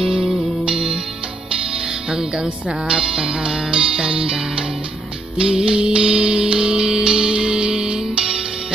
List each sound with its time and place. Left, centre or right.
0.0 s music: centre
2.0 s music: right